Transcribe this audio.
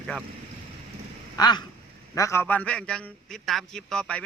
ครับ อ่ะ แล้วเข้าบ้านแพงจั่งติดตามคลิปต่อไป